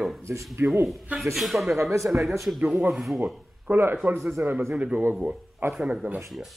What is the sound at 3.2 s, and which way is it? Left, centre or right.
Speech, right.